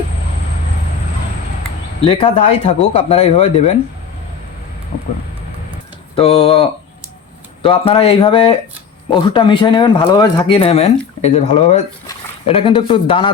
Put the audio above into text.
লেখা যাই থাকুক আপনারা এইভাবে দেবেন। তো তো আপনারা এইভাবে ওষুধটা মিশিয়ে নেবেন, ভালোভাবে ঝাঁকিয়ে নেবেন। এই যে ভালোভাবে, এটা কিন্তু একটু দানা।